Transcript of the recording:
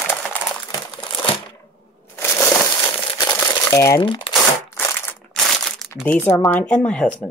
And these are mine and my husband's.